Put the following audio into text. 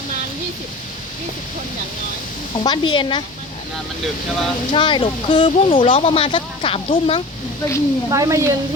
ประมาณ20 คนอย่างน้อย ของบ้านพีเอ็นนะ งานมันดึกใช่ปะ ใช่ลูกคือพวกหนูร้องประมาณสัก3 ทุ่มมั้ง ไปมายืน